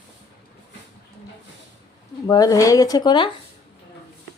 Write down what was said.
Boil হয়ে গেছে করা।